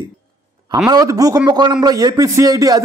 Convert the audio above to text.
అమరావతి భూ కుంభకోణంలో ఏపీసీఐడి.